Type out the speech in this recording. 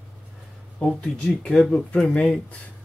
OTG cable pre-made.